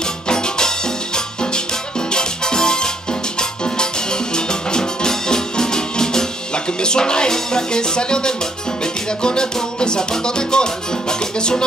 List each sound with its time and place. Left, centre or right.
0.3 s music: left